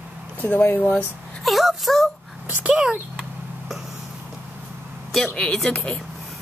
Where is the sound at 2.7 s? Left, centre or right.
Centre.